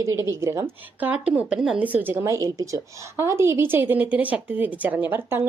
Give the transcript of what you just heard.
ദേവിയുടെ വിഗ്രഹം കാട്ടുമൂപ്പന് നന്ദി സൂചകമായി ഏൽപ്പിച്ചു. ആ ദേവീ ചൈതന്യത്തിന്റെ ശക്തി തിരിച്ചറിഞ്ഞവർ തങ്ങൾ.